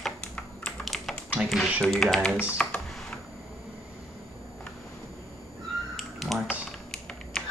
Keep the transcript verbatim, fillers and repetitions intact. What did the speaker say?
I can just show you guys. What?